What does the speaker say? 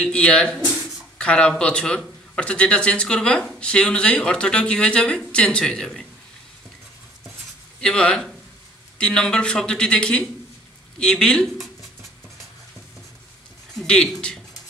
ইয়ার, খারাপ বছর, অর্থাৎ যেটা চেঞ্জ করবা সেই অনুযায়ী অর্থটাও কি হয়ে যাবে? চেঞ্জ হয়ে যাবে। এবার 3 নম্বর শব্দটি দেখি, ইভিল did.